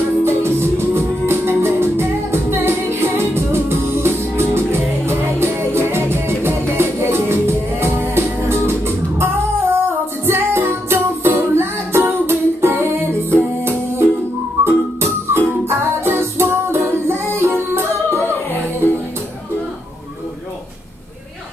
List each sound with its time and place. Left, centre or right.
0.2 s music: right